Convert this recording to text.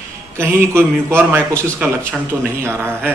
कहीं कोई म्यूकोरमाइकोसिस का लक्षण तो नहीं आ रहा है।